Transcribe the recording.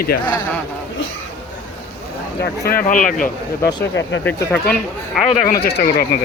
এটা যাক, শুনে ভালো লাগলো। দর্শক, আপনারা দেখতে থাকুন, আরও দেখানোর চেষ্টা করবো আপনাদের।